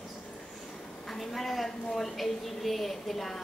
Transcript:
A mi m'ha agradat molt el llibre de la